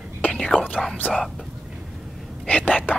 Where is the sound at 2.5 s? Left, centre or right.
Left.